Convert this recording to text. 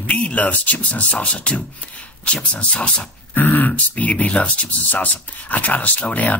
B loves chips and salsa too. Chips and salsa. Speedy B loves chips and salsa. I try to slow down.